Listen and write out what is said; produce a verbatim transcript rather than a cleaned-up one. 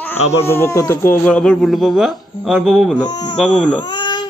আবার বাবা কত আবার আবার বলো বাবা, আবার বাবা বলো, বাবা বলো।